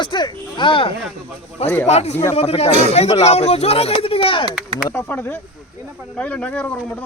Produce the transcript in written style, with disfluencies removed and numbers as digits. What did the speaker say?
First participant வந்திருக்காங்க. கை தட்டுங்க, அவங்களுக்கு ஜோரா கை தட்டுங்க. டஃப்பானது. கையில நகை இருக்கிறவங்க மட்டும்.